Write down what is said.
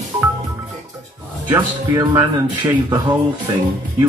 Just be a man and shave the whole thing, you.